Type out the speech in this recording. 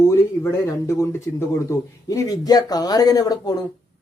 ഇവിടെ 2 കൊണ്ട് ചിന്ത കൊടുത്തു. ഇനി വിദ്യാകാരകൻ എവിടെ പോണു?